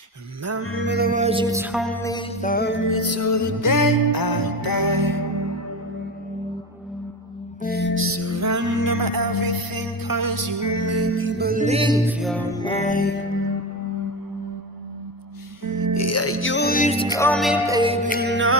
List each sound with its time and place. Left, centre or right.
0.4 s music: right; by 5.2 s left
7.6 s music: left
7.9 s music: right; by 12.2 s centre
12.2 s music: centre; by 13.5 s left
15.7 s music: left; by 17.1 s centre
17.2 s music: centre
18.2 s music: right